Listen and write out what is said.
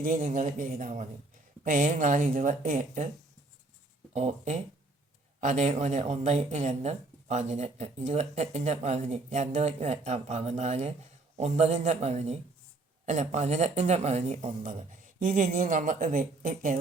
നിങ്ങൾ ചെയ്താൽ മതി. 7 4 28. ഓക്കെ. അതേപോലെ 1 2 18. 28-ന്റെ പകുതി 2 വെച്ച് വെട്ടാം 14. 9-ന്റെ പകുതി അല്ല, 18-ന്റെ പകുതി 9. ഇതിനി നമുക്ക് വെട്ടിട്ട്.